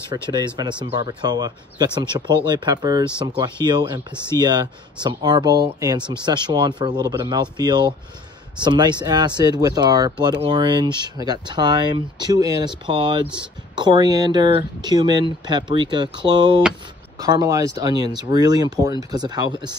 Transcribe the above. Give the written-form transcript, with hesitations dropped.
For today's venison barbacoa, we've got some chipotle peppers, some guajillo and pasilla, some arbol, and some Szechuan for a little bit of mouthfeel. Some nice acid with our blood orange. I got thyme, 2 anise pods, coriander, cumin, paprika, clove, caramelized onions, really important because of how